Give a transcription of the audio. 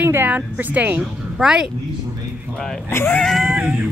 Down, we're staying, right? Right.